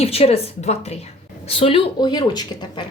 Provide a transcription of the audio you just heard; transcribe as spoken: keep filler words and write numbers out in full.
І через два-три. Солю огірочки тепер.